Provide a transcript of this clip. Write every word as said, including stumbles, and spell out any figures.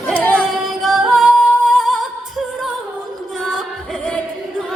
배가 들어온다. 배가.